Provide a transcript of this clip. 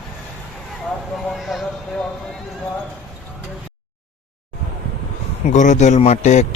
গরুদল মাঠে।